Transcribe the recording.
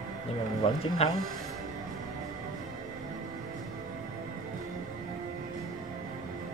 Nhưng mà mình vẫn chiến thắng.